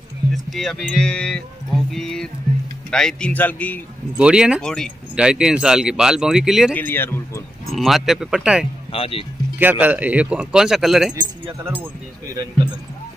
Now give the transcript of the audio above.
इसकी अभी ये होगी 2.5-3 साल की घोड़ी है ना? घोड़ी। 2.5-3 साल की। बाल भौरी क्लियर है? क्लियर बिल्कुल। माथे पे पट्टा है? हाँ जी। क्या ये कौन सा कलर है? ये कलर बोलते हैं इसको, हिरन कलर।